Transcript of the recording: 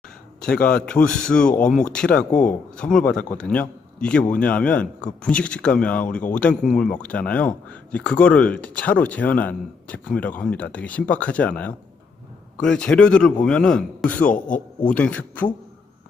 제가 조스 어묵 티라고 선물 받았거든요. 이게 뭐냐 하면 그 분식집 가면 우리가 오뎅 국물 먹잖아요. 이제 그거를 차로 재현한 제품이라고 합니다. 되게 신박하지 않아요? 그래 재료들을 보면은 조스 오뎅 스프,